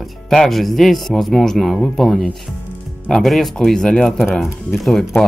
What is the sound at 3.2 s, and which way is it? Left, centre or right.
Speech, centre.